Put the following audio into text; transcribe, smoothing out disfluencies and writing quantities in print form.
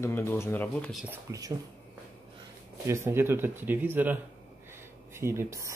Думаю, должен работать. Сейчас включу. Интересно, где тут от телевизора? Philips.